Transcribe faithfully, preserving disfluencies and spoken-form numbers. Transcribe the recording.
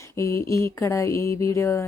ఈ ఇక్కడ ఈ వీడియో.